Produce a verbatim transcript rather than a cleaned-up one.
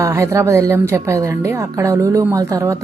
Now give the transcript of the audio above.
హైదరాబాద్ వెళ్ళామని చెప్పాదండి. అక్కడ లూలు మాల్ తర్వాత.